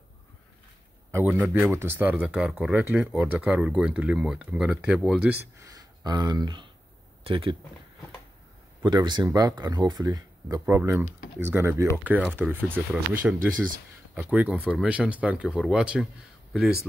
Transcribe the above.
I will not be able to start the car correctly, or the car will go into limp mode. I'm going to tape all this and take it, put everything back, and hopefully the problem is going to be okay after we fix the transmission. This is a quick information. Thank you for watching. Please.